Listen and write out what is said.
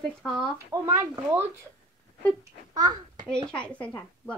Perfect half. Oh my god. Ah. We're going to try it at the same time. One.